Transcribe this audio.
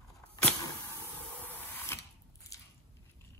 (no speech)